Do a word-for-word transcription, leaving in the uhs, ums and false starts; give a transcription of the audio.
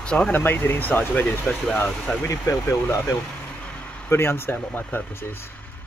So I've had amazing insights already in this first two hours. So I really feel, feel that I feel fully understand what my purpose is.